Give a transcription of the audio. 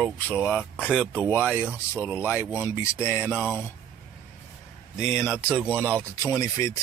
So I clipped the wire so the light wouldn't be staying on. Then I took one off the 2015.